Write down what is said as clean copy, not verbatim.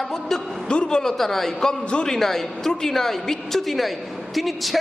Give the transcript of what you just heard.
মধ্যে দুর্বলতা নাই, কমজোরি নাই, ত্রুটি নাই, বিচ্যুতি নাই। তিনি।